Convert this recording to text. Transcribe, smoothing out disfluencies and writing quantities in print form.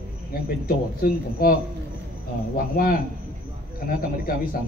ยังเป็นโจทย์ซึ่งผมก็ หวังว่า คณะกรรมาธิการวิสา